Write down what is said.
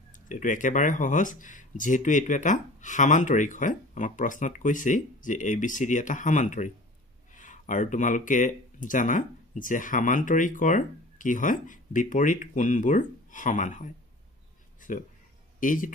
এইটো একেবাৰে সহজ, যিহেতু এইটো এটা সামান্তৰিক হয়। আমাক প্ৰশ্নত কৈছেই যে ABCD এটা সামান্তৰিক, আৰু তোমালোকে জানা যে সামান্তৰিকৰ কি হয়, বিপৰীত কোণবোৰ সমান হয়। চ' এই যিটো